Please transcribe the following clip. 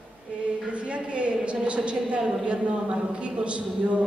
Decía que en los años 80 el gobierno marroquí construyó